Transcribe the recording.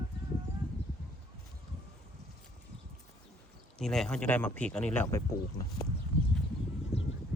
นี่แหละ เฮาจะได้หมากพริกอันนี้แล้วไปปลูกนะ